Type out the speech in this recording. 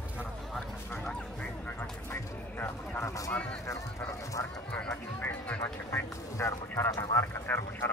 Termo, charape, marca, termo, charape, marca, termo, HP, termo, HP, termo, charape, marca, termo, charape.